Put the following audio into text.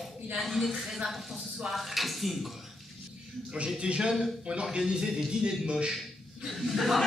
Il a un dîner très important ce soir. Christine, quoi. Quand j'étais jeune, on organisait des dîners de moches.